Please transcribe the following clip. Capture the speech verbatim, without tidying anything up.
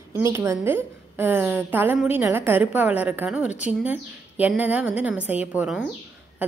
இன்றைக்கி வந்து தலைமுடி நல்லா கருப்பாக வளர்றதுக்கான ஒரு சின்ன எண்ணெய் தான் வந்து நம்ம செய்ய போகிறோம்.